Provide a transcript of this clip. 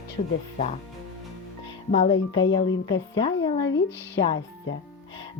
Чудеса. Маленька ялинка сяяла від щастя.